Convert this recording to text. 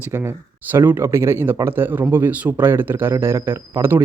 வச்சுக்கோங்க. சல்யூட் அப்படிங்கிற இந்த படத்தை ரொம்பவே சூப்பராக எடுத்திருக்காரு டைரக்டர். படத்தோட.